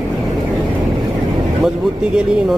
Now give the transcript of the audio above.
मजबूती के लिए इन्होंने।